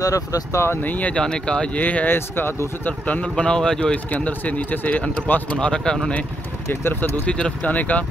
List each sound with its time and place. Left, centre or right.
0.0 s speech: left
0.8 s speech: left
1.2 s speech: centre
1.8 s speech: left
2.1 s speech: left
3.1 s speech: centre
6.7 s speech: left
7.2 s speech: centre